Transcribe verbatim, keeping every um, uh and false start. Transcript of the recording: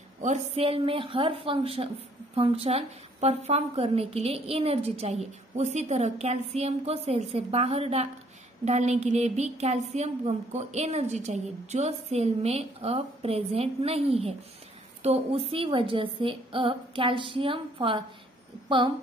और सेल में हर function function perform करने के लिए एनर्जी चाहिए। उसी तरह कैल्शियम को सेल से बाहर डा, डालने के लिए भी कैल्शियम पंप को एनर्जी चाहिए जो सेल में अब प्रेजेंट नहीं है। तो उसी वजह से अब कैल्शियम पंप।